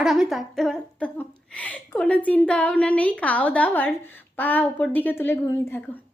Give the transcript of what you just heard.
আরামে থাকতে পারতাম, কোনো চিন্তা ভাবনা নেই, খাও দাও আর পা ওপর দিকে তুলে ঘুমিয়ে থাকো।